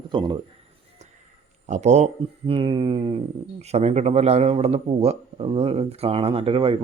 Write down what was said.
തോന്നുന്നത്. അപ്പോൾ സമയം കിട്ടുമ്പോൾ എല്ലാവരും ഇവിടെ നിന്ന് പോവുക, ഒന്ന് കാണാൻ നല്ലൊരു വൈബ്.